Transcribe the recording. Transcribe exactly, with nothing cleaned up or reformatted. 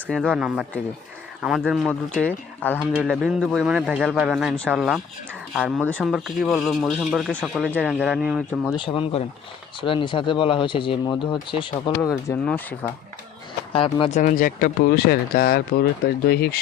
স্ক্রিনে দেওয়া নাম্বারটিতে। আমাদের মধুতে আলহামদুলিল্লাহ বিন্দু পরিমাণে ভেজাল পাবেন না ইনশাআল্লাহ। আর মধু সম্পর্কে কী বলবো, মধু সম্পর্কে সকলে জানেন যারা নিয়মিত মধু সেবন করেন। সূরা নিসাতে বলা হয়েছে যে মধু হচ্ছে সকল রোগের জন্য শিফা। আর আপনারা জানেন যে একটা পুরুষের তার পুরুষ দৈহিক।